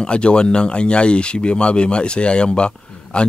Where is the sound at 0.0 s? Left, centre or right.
Left.